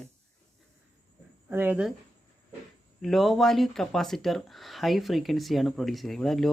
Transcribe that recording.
അതായത് low value capacitor high ഫ്രീക്വൻസിയാണ് produce ചെയ്യുന്നത്. ഇവിടെ ലോ